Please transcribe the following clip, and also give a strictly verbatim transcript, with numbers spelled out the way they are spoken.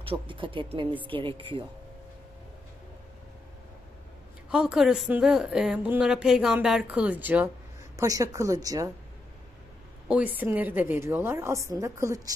Çok dikkat etmemiz gerekiyor. Halk arasında bunlara peygamber kılıcı, paşa kılıcı, o isimleri de veriyorlar. Aslında kılıç.